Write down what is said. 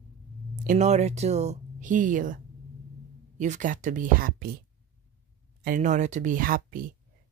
In order to heal, you've got to be happy. And in order to be happy,